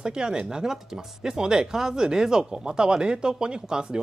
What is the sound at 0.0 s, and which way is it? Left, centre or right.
Speech, centre.